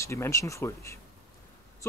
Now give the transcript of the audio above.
Die Menschen fröhlich.